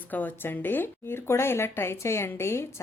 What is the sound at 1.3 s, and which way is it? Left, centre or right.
A woman's voice, left.